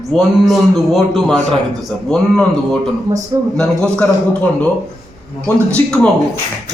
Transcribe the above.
ಒಂದೊಂದು vote matter ಆಗುತ್ತೆ sir, ಒಂದೊಂದು ಓಟು. ನನಗೋಸ್ಕರ ಕೂತ್ಕೊಂಡು ಒಂದು ಚಿಕ್ಕ ಮಗು.